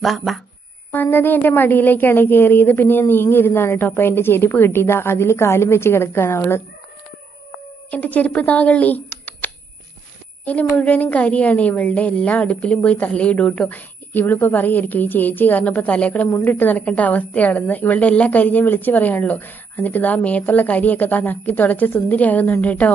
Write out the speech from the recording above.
ബാ ബാ. വന്നത് എന്റെ മടിയിലേക്കാണ് കയറിയത്. പിന്നെ ഞാൻ നീങ്ങിയിരുന്നാണ് കേട്ടോ. അപ്പോൾ എന്റെ ചെരുപ്പ് കിട്ടിയതാ, അതിൽ കാലും വെച്ച് കിടക്കുകയാണ് അവള്. എന്റെ ചെരുപ്പ് താകള്ളി. അതിൽ മുഴുവനും കരിയാണ് ഇവളുടെ. എല്ലാ അടുപ്പിലും പോയി തലയിടും കേട്ടോ. ഇവളിപ്പോൾ പറയുമായിരിക്കും ഈ ചേച്ചി കാരണം ഇപ്പോൾ തലയേക്കൂടെ മുണ്ടിട്ട് നടക്കേണ്ട അവസ്ഥയാണെന്ന്. ഇവളുടെ എല്ലാ കാര്യം ഞാൻ വിളിച്ച് പറയാണല്ലോ. എന്നിട്ട് ഇതാ മേത്തുള്ള കരിയൊക്കെ താ നക്കി തുടച്ച് സുന്ദരിയാകുന്നുണ്ട് കേട്ടോ.